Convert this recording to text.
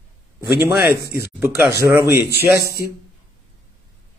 Вынимает из быка жировые части.